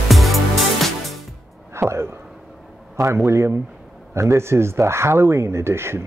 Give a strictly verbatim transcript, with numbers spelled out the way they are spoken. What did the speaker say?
Hello, I'm William, and this is the Halloween edition.